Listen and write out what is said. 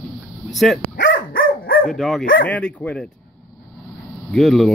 Sit. Good doggy. Mandy, quit it. Good little.